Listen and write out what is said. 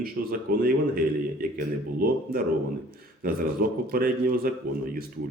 Іншого закону Євангелія, яке не було дароване на зразок попереднього закону єству.